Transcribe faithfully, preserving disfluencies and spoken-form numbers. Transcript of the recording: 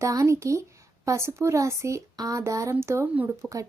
దానికి పసుపు రాసి ఆ దారంతో ముడుపు కట్టాలి.